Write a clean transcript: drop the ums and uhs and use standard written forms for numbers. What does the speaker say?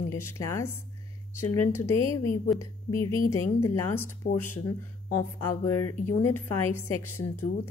English class. Children, today we would be reading the last portion of our Unit 5, Section 2,